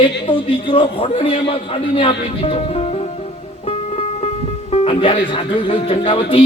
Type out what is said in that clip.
એક તો દીકરો ખોડણીયામાં કાઢીને આપી દીધો. અને જ્યારે સાધુ ચંગાવતી.